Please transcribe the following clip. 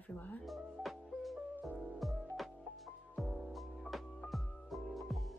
Everywhere.